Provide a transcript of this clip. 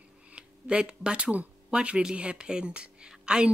That, Bathong, what really happened? I